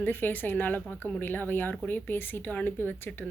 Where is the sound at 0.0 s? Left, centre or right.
Left.